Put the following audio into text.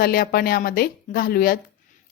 आपण यामध्ये घालूयात.